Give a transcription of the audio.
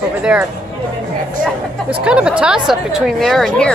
Over there. There's kind of a toss-up between there and here.